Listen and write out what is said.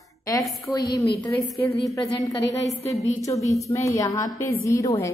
X को ये metre scale represent करेगा, इसके बीचों बीच में यहाँ पे जीरो है।